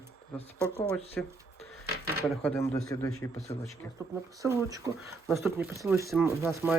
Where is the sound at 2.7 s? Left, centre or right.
Centre.